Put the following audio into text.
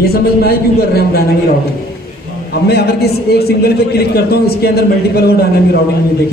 ये समझ में आया क्यों कर रहे हैं हम डायनामिक राउटिंग? अब मैं अगर किसी एक सिंगल पे क्लिक करता हूँ, इसके अंदर मल्टीपल और डायनामिक राउटिंग में देखिए।